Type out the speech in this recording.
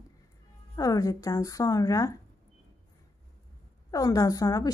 Ördükten sonra ondan sonra bu